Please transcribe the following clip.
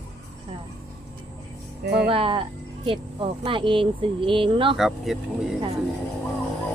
ค่ะ เพราะว่าเฮ็ดออกมาเองสื่อเองเนาะ ครับเฮ็ดผมเอง ค่ะ ซื้อเอง